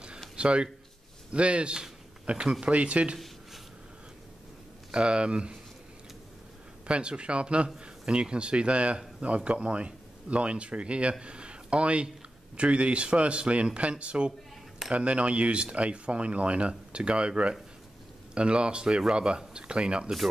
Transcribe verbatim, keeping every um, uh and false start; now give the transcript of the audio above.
So there's a completed um, pencil sharpener, and you can see there that I've got my line through here. I drew these firstly in pencil, and then I used a fine liner to go over it, and lastly a rubber to clean up the drawing.